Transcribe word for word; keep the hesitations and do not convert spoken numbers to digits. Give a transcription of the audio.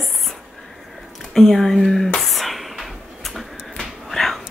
And what else?